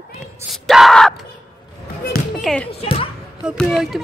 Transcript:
Stop! Okay. Hope you liked the